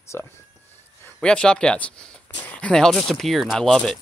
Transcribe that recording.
So we have shop cats, and they all just appeared, and I love it.